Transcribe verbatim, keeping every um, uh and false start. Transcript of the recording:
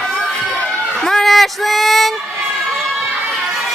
Come on, Ashlyn.